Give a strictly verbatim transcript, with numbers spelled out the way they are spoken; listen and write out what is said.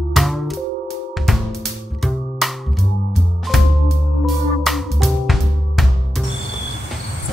(no speech)